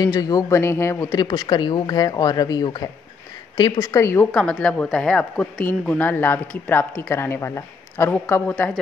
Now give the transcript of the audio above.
जो योग बने हैं वो त्रिपुष्कर योग है और रवि योग है। त्रिपुष्कर योग का मतलब होता है आपको 3 गुना लाभ की प्राप्ति कराने वाला, और वो कब होता है? जब